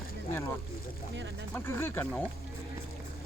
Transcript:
แม่นบ่ แม่นอันนั้น มันคือกันเนาะ